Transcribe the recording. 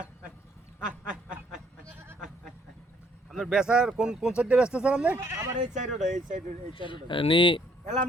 আপনার বেচার কোন কোন সাইডে বেচতেছেন আপনি? আমার এই সাইডটা, এই সাইডে, এই সাইডটা। Ni. এলাম।